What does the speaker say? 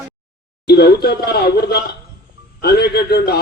ఇది అవుతుందా అవ్వదా అనేటటువంటి.